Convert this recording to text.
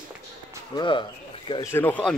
O, okay, is hy nog aan?